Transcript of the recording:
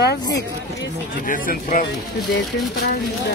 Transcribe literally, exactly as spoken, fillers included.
Празник! Чудесен празник! Чудесен празник, да.